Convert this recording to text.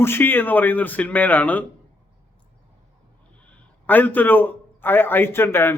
ഖുഷി എന്ന് പറയുന്നൊരു സിനിമയിലാണ്. അതിലത്തൊരു item dance.